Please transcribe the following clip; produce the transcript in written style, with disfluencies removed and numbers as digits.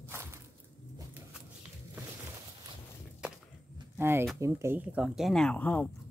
Đây, kiểm kỹ còn trái nào không.